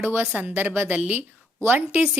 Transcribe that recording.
ಸಂದರ್ಭದಲ್ಲಿ ಒಂಟಿ.